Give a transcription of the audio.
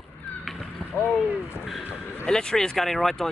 Oh. It literally is getting right down.